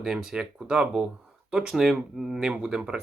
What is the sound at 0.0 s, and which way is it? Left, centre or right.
Speech, centre.